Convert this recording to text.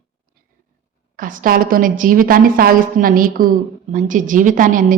కష్టాలతోనే జీవితాన్ని సాగిస్తున్న నీకు మంచి జీవితాన్ని.